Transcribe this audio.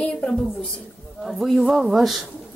Прабабусі. Воював ваш